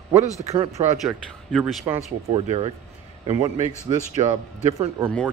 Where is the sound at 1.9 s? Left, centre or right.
Centre.